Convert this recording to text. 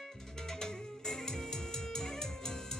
(no speech)